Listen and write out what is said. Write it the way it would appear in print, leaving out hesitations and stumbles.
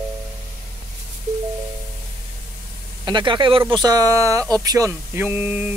Ang nagkakaiba po sa option, yung